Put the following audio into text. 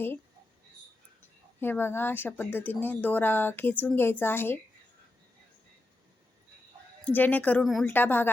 हे बघा, अशा पद्धतीने दोरा खेचून घ्यायचा आहे, जेणेकरून उलटा भाग.